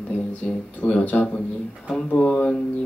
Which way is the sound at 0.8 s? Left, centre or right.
Left.